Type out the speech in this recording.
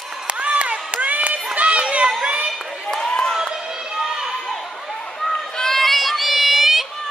All right, Bree, stay there, Bree.